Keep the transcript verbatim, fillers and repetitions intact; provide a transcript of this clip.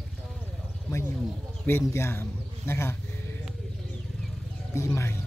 มาอยู่เวรยามนะคะ ปีใหม่